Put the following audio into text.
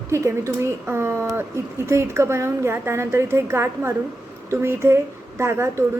ठीक आहे, मी तुम्ही इथे इतकं बनवून घ्या. त्यानंतर इथे गाठ मारून तुम्ही इथे धागा तोडून.